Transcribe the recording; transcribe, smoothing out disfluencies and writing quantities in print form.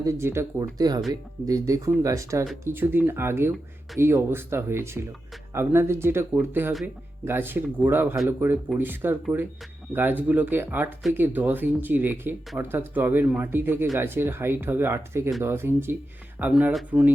যেটা করতে হবে, দেখুন গাছটার কিছুদিন আগেও এই অবস্থা হয়েছিল। আপনাদের যেটা করতে হবে, গাছের গোড়া ভালো করে পরিষ্কার করে গাছগুলোকে 8 থেকে 10 ইঞ্চি রেখে, অর্থাৎ টবের মাটি থেকে গাছের হাইট হবে 8 থেকে 10 ইঞ্চি, আপনারা প্রুনিং।